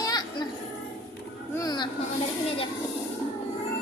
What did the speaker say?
Ya, nah. Nah, mama dari sini aja.